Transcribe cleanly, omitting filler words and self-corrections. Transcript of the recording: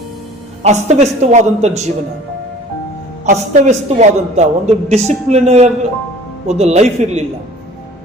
ಅಸ್ತವ್ಯಸ್ತವಾದಂಥ ಜೀವನ, ಅಸ್ತವ್ಯಸ್ತವಾದಂಥ ಒಂದು ಡಿಸಿಪ್ಲಿನರ್ ಒಂದು ಲೈಫ್ ಇರಲಿಲ್ಲ.